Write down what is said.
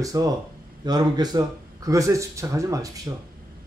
그래서 여러분께서 그것에 집착하지 마십시오.